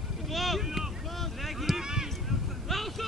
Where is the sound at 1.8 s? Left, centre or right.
Centre.